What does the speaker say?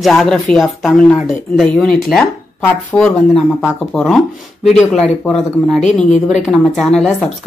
Geography of Tamil Nadu இந்த யூனிட்ல part 4 வந்து நம்ம பார்க்க போகிறோம். வீடியோக்குள்ளாடி போகிறதுக்கு முன்னாடி நீங்கள் இதுவரைக்கும் நம்ம சேனலை சப்ஸ்கிரைப்